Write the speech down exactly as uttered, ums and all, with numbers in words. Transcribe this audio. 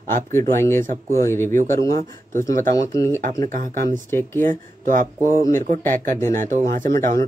आपकी ड्राइंग है सबको रिव्यू करूँगा। तो उसमें बताऊँगा कि आपने कहाँ कहाँ मिस्टेक की है, तो आपको मेरे को टैग कर देना है, तो वहाँ से मैं डाउनलोड।